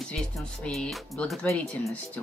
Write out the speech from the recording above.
Известен своей благотворительностью.